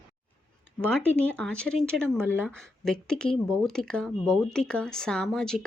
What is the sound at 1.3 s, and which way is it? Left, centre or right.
Speech, centre.